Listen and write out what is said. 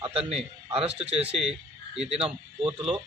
అతన్ని అరెస్టు చేసి ఈ దినం కోర్టులో.